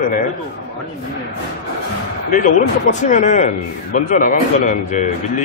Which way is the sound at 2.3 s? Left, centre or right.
Left.